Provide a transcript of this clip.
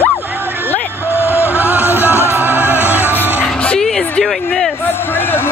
Lit. She is doing this.